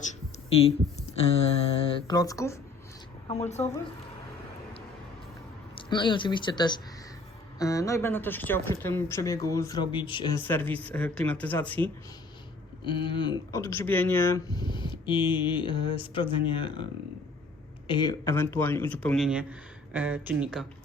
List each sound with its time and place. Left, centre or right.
1.7 s speech: centre
3.2 s speech: left
5.7 s speech: centre